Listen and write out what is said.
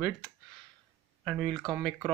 Width, and we will come across.